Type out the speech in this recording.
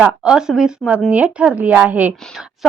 अविस्मरणीय ठरली आहे.